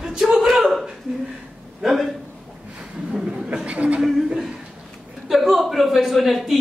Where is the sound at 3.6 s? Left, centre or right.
Right.